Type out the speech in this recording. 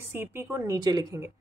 CP को नीचे लिखेंगे।